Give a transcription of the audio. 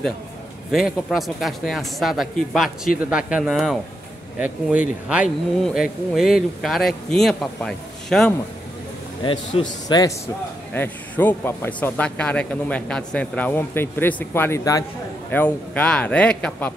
Venha comprar sua castanha assada aqui, batida da Canaã. É com ele, Raimundo, é com ele, o Carequinha, papai. Chama. É sucesso, é show, papai. Só dá careca no Mercado Central. O homem tem preço e qualidade. É o Careca, papai.